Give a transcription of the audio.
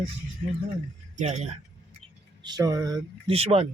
Yeah. So, this one.